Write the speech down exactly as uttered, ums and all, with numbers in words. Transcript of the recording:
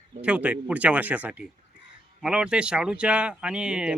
ठेवतोय पुढच्या वर्षासाठी. मला वाटतं शाडूच्या आणि.